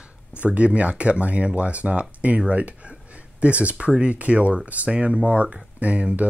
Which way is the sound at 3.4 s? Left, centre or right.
Right.